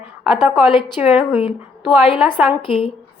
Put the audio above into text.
आता कॉलेजची वेळ होईल. तू आईला सांग की.